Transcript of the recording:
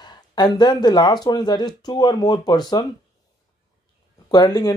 And then the last one is that is two or more person quarreling.